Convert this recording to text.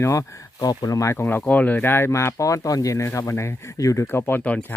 เนาะก็ผลไม้ของเราก็เลยได้มาป้อนตอนเย็นนะครับวันไหนอยู่ดึกก็ป้อนตอนเช้า